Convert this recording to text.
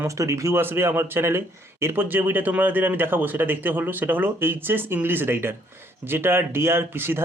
সমস্ত রিভিউ আসবে আমার চ্যানেলে। এরপর যে বইটা তোমাদের আমি দেখাবো সেটা দেখতে হলো, সেটা হলো HS English writer, যেটা ডিআর পিসিধা।